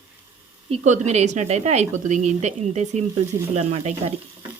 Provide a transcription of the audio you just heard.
ఈ కొత్తిమీర వేసినట్టయితే అయిపోతుంది. ఇంక ఇంతే సింపుల్ సింపుల్ అనమాట ఈ కర్రీ.